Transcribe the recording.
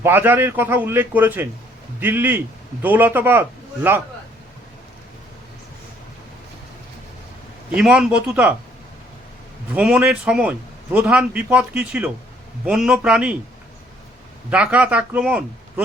বাজারের কথা উল্লেখ করেছেন? দিল্লি, দৌলতাবাদ, ইবন বতুতা ভ্রমণের সময় প্রধান বিপদ কী ছিল? বন্যপ্রাণী, ডাকাত আক্রমণ।